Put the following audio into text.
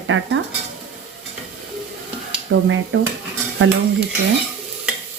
बटाटा, टोमॅटो हलवून घेते.